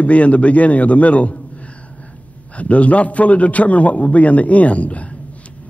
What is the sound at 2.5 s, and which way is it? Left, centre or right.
Speech, left.